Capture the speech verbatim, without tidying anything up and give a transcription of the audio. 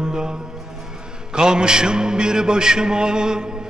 Kalmışım bir başıma.